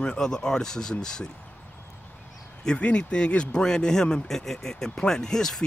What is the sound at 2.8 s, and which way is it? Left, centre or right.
Speech, left.